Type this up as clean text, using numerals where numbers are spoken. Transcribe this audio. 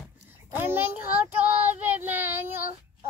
Men.